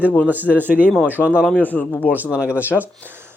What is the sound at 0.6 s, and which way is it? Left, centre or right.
Speech, right.